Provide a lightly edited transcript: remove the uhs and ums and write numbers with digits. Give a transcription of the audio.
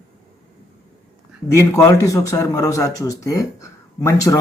దీని క్వాలిటీస్ ఒకసారి మరోసారి చూస్తే మంచి.